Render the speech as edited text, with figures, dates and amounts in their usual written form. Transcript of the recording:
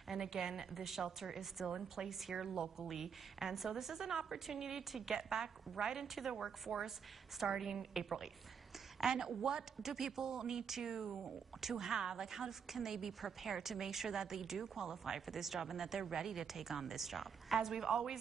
And again, the shelter is still in place here locally. And so this is an opportunity to get back right into the workforce starting April 8th. And what do people need to have? Like, how can they be prepared to make sure that they do qualify for this job and that they're ready to take on this job? As we've always